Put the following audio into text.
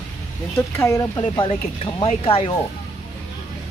Nindot kayo lang balay-balay kay gamay kayo.